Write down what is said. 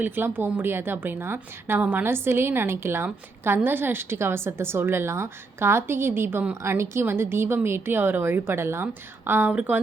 கோயிலுக்கெலாம் போக முடியாது அப்படின்னா நம்ம மனசுலேயே நினைக்கலாம், கந்த சஷ்டி கவசத்தை சொல்லலாம், கார்த்திகை தீபம் அன்னைக்கு வந்து தீபம் ஏற்றி அவரை வழிபடலாம். அவருக்கு.